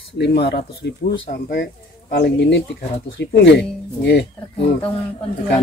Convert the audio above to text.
500.000 sampai paling minim 300.000 nggih. Nggih. Tergantung penjualan.